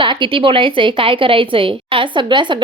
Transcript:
किती बोलायचंय, काय करायचंय, या सगळ्या.